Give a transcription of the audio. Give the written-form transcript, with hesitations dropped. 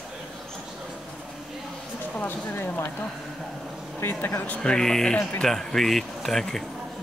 Yksi pala sokeria ja maitoa. Riittääkö yksi? Riittää, riittääkö.